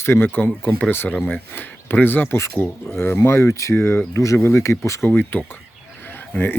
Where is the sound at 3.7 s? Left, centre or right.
Left.